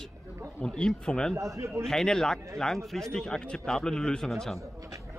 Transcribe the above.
und Impfungen keine langfristig akzeptablen Lösungen sind.